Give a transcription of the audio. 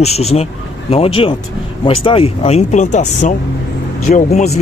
Russos, né? Não adianta. Mas tá aí a implantação de algumas.